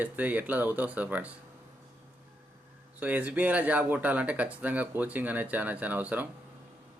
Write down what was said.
చేస్తే ఎట్లా చదివితే వస్తుంది ఫ్రెండ్స్. సో ఎస్బీఐలో జాబ్ కొట్టాలంటే ఖచ్చితంగా కోచింగ్ అనేది చాలా చాలా అవసరం.